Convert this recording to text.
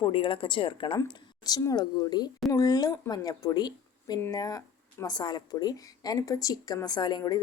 പൊടികളൊക്കെ ചേർക്കണം. കുറച്ച് മുളക് പൊടി, നുള്ള് മഞ്ഞൾപ്പൊടി, പിന്നെ മസാലപ്പൊടി. ഞാനിപ്പോൾ ചിക്കൻ മസാലയും കൂടി.